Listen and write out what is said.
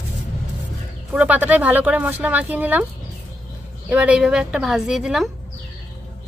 পুরো পাতাটাই ভালো করে মশলা মাখিয়ে নিলাম। এবার এইভাবে একটা ভাঁজ দিয়ে দিলাম।